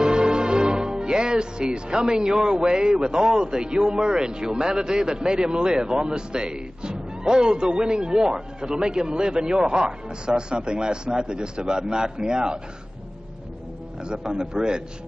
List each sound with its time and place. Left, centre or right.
0.0 s music: centre
1.9 s a man's voice: right
14.0 s a man's voice: right